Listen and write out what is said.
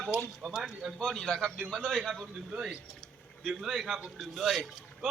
ผมประมาณนี้บ่นี่แหละครับ ดึงมาเลยครับผมดึงเลย ดึงเลยครับผมดึงเลย